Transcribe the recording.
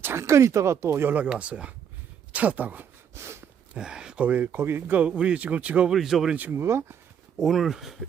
잠깐 있다가 또 연락이 왔어요. 찾았다고. 네, 거기, 그러니까 우리 지금 지갑을 잊어버린 친구가 오늘.